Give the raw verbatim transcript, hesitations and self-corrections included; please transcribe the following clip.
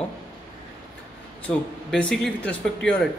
So basically with respect to your